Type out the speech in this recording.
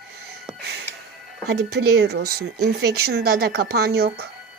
Hadi player olsun. Infection'da da kapan yok.